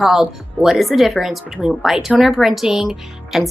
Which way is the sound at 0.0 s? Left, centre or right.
Centre.